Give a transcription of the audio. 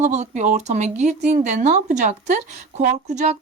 Kalabalık bir ortama girdiğinde ne yapacaktır? Korkacaktır.